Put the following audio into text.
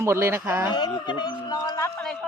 หมดเลยนะคะ รอรับอะไร